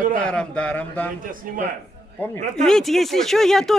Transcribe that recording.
Даром, даром, дам. Я тебя снимаю. Помнишь? Вить, если что, я тоже.